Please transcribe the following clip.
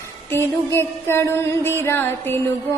తెలుగెక్కడుందిరా Telugu.